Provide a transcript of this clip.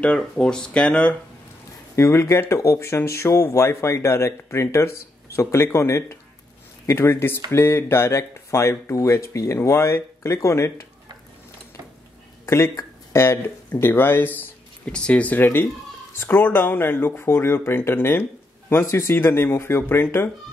Or scanner, you will get the option show Wi-Fi direct printers. So click on it. It will display direct 52 HPNY. Click on it. Click add device. It says ready. Scroll down and look for your printer name. Once you see the name of your printer,